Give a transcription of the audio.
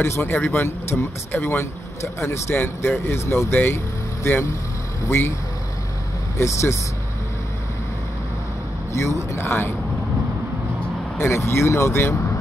I just want everyone to understand there is no they, them, we. It's just you and I. And if you know them,